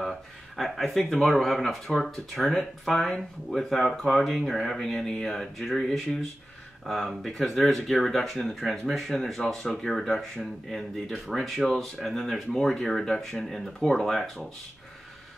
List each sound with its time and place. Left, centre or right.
0.6 s speech: centre